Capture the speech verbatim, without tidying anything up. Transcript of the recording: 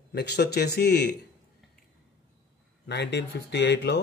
Next వచ్చేసి nineteen fifty ఎయిట్లో.